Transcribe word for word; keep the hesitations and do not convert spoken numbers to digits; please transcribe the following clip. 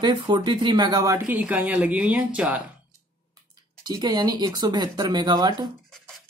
पे तैंतालीस मेगावाट की इकाइयां लगी हुई हैं चार, ठीक है, यानी एक सौ बहत्तर मेगावाट।